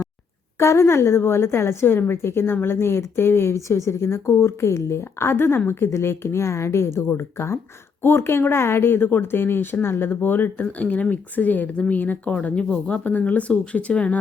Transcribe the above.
കറി നല്ലതുപോലെ തിളച്ച് വരുമ്പോഴത്തേക്കും നമ്മൾ നേരത്തെ വേവിച്ച് വെച്ചിരിക്കുന്ന കൂർക്കയില്ലേ, അത് നമുക്കിതിലേക്കിനി ആഡ് ചെയ്ത് കൊടുക്കാം. കൂർക്കയും കൂടെ ആഡ് ചെയ്ത് കൊടുത്തതിന് ശേഷം നല്ലതുപോലെ ഇട്ട് ഇങ്ങനെ മിക്സ് ചെയ്യരുത്, മീനൊക്കെ ഉടഞ്ഞു പോകും. അപ്പോൾ നിങ്ങൾ സൂക്ഷിച്ച് വേണം.